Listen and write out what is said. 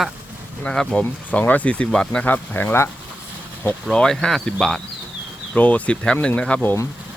นะครับผม 240 วัตต์นะครับ แผงละ 650 บาท โปร 10 แถม 1 นะครับผม